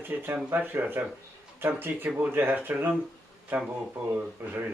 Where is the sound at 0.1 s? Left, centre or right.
Right.